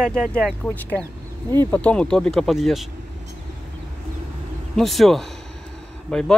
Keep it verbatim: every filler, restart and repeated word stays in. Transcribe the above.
Да-да-да, кучка. И потом у Тобика подъешь. Ну все. Bye-bye.